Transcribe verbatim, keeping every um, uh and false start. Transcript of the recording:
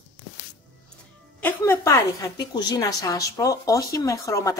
Έχουμε πάρει χαρτί κουζίνας άσπρο, όχι με χρώματα.